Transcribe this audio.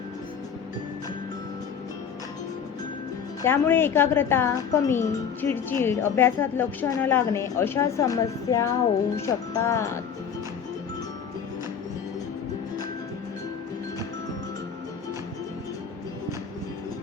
त्यामुळे एकाग्रता कमी, चिडचिड, अभ्यासात लक्ष न लागणे अशा समस्या होऊ शकतात.